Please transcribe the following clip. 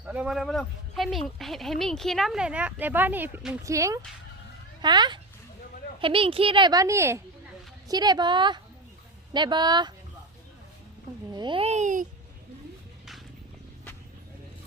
มาเร็วมาเร็วมาเร็ว ให้มิงขี่น้ำได้นะได้บ่นี่หนึ่งคิง ฮะ ให้มิงขี่ได้บ่นี่ ขี่ได้บ่ ได้บ่ เฮ้ย